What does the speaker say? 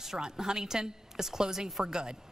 Restaurant in Huntington is closing for good.